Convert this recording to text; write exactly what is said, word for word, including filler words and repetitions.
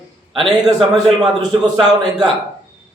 అనేక సమస్యలు మా దృష్టికి వస్తూ ఉన్నాయి ఇంకా.